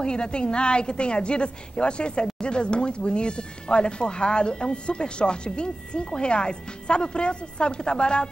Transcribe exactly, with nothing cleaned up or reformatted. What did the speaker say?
Corrida, tem Nike, tem Adidas. Eu achei esse Adidas muito bonito. Olha, forrado, é um super short, vinte e cinco reais. Sabe o preço? Sabe que tá barato?